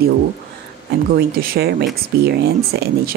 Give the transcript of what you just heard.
I'm going to share my experience sa NHA.